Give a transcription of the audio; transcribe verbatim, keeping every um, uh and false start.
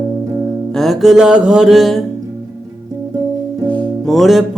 একলা ঘরে মরে।